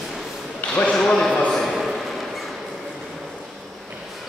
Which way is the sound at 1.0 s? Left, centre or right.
Centre.